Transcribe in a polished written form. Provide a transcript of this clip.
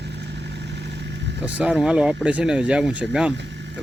તો સારું, હાલો, આપણે છે ને જવું છે ગામ. તો.